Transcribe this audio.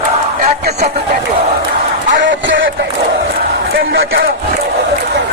একের সাথে তালি, আরো জোরে তালি। তোমরা কারা?